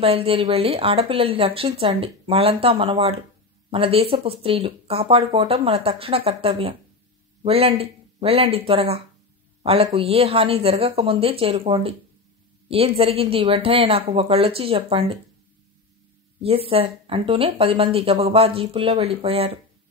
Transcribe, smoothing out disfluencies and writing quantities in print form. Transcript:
బయలుదేరి వెళ్ళి ఆడపిల్లల్ని రక్షించండి. వాళ్ళంతా మనవాళ్ళు, మన దేశపు స్త్రీలు. కాపాడుకోవటం మన తక్షణ కర్తవ్యం. వెళ్ళండి, వెళ్ళండి త్వరగా. వాళ్లకు ఏ హాని జరగకముందే చేరుకోండి. ఏం జరిగింది వెంటనే నాకు ఒకళ్ళొచ్చి చెప్పండి. ఎస్ సార్ అంటూనే 10 మంది గబగబా జీపుల్లో వెళ్ళిపోయారు.